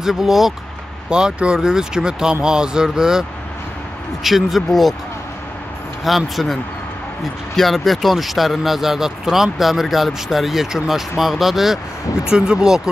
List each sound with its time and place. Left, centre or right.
0.0 s speech: centre
1.1 s speech: centre
6.0 s speech: centre